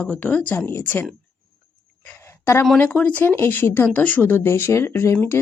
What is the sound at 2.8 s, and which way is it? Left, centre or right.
Speech, left.